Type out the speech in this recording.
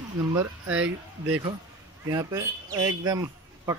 Number एक देखो यहाँ पे एकदम।